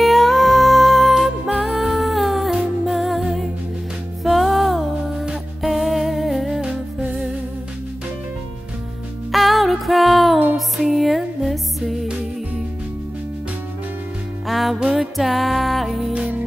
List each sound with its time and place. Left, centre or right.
0.0 s music: centre
6.6 s music: right
9.3 s music: centre
14.5 s music: centre
16.1 s music: right